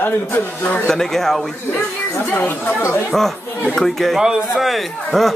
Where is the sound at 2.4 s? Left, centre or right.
Left.